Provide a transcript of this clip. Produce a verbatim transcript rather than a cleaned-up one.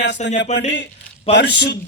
చేస్తాం చెప్పండి? పరిశుద్ధ.